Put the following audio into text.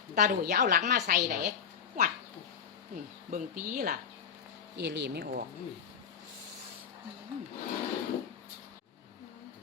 ตาดูอย่าเอาหลังมาใส่ไดว้าย เบิ่งตีล่ะ เอหลีไม่ออก